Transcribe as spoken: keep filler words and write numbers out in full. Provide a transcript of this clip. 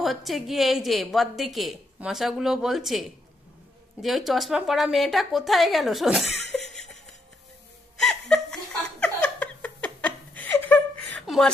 হচ্ছে গিয়ে এই যে বদ্দিকে মশাগুলো বলছে যে ওই চশমা পরা মেয়েটা কোথায় গেল?